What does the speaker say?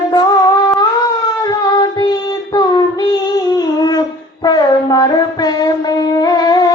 দরদি তুমি, তোমার প্রেমে।